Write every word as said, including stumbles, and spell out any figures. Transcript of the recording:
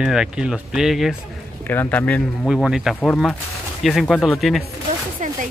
Tiene de aquí los pliegues, que dan también muy bonita forma. ¿Y ese en cuánto lo tienes? doscientos sesenta y